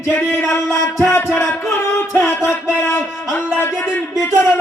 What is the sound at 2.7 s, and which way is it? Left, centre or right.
Speech, left.